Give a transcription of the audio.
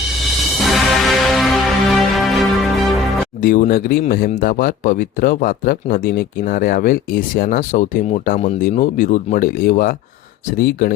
દેવનગરી મહેમદાવાદ પવિત્ર વાત્રક નદીને કિનારે આવેલ એશિયાના સૌથી મોટા મંદિરનું બિરુદ મળેલ એવા શ્રી ગણેશ.